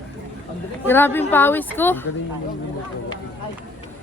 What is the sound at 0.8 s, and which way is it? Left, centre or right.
A woman's voice, centre.